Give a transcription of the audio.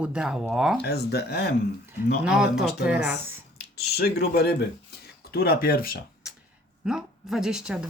Udało. SDM. No, ale to masz teraz trzy grube ryby. Która pierwsza? No, 22.